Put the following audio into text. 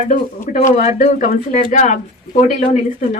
1వ వార్డు కౌన్సిలర్గా పోటీలో నిలుస్తున్నాం.